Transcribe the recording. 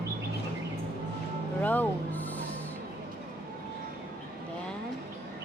Rose. Then,